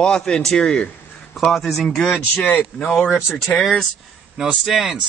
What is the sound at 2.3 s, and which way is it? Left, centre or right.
Speech, left.